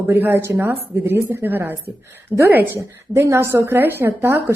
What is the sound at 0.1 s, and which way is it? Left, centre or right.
A woman's voice, right.